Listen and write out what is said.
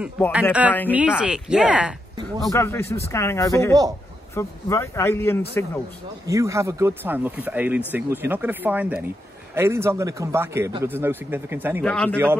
What, and Earth music. Yeah. I'm going to do some scanning over here. For what? For alien signals. You have a good time looking for alien signals. You're not going to find any. Aliens aren't going to come back here because there's no significance anyway. Because the